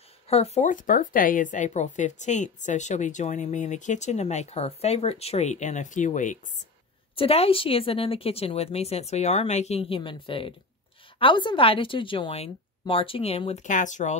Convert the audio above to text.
Her fourth birthday is April 15th, so she'll be joining me in the kitchen to make her favorite treat in a few weeks. Today, she isn't in the kitchen with me since we are making human food. I was invited to join Marching In with Casserole.